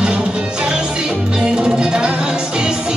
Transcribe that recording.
Si preguntas que si.